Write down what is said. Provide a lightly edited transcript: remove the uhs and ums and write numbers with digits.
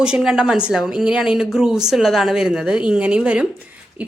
Portion കണ്ടാൽ മനസ്സിലാവും. ഇങ്ങനെയാണ് ഇതിന് ഗ്രൂവ്സ് ഉള്ളതാണ് വരുന്നത്. ഇങ്ങനെയും വരും.